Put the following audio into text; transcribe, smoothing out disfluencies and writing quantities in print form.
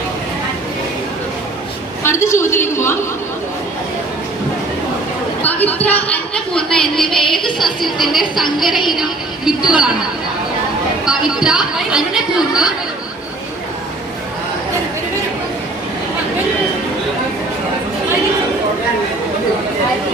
അടുത്ത ചോദ്യത്തിലേക്ക് പോവാം. പവിത്ര, അന്നപൂർണ എന്നിവ ഏത് സസ്യത്തിന്റെ സങ്കര ഇനം വിത്തുകളാണ്? പവിത്ര, അന്നപൂർണ.